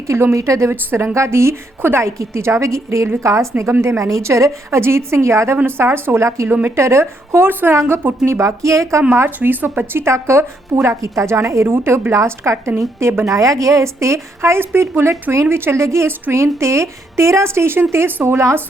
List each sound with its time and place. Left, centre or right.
0.1 s a woman's voice: right
3.7 s a woman's voice: right
3.9 s a woman's voice: right
5.6 s a woman's voice: right
7.7 s a woman's voice: right
9.1 s a woman's voice: right
10.8 s speech: right
11.6 s a woman's voice: right
12.1 s a woman's voice: right